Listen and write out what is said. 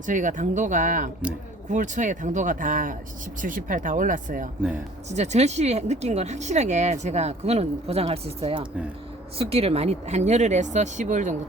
저희가 당도가 네. 9월 초에 당도가 다 17, 18 다 올랐어요. 네. 진짜 절실히 느낀 건 확실하게 제가 그거는 보장할 수 있어요. 네. 숙기를 많이 한 열흘에서 15일 정도.